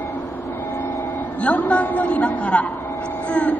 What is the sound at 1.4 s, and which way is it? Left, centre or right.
Speech, left.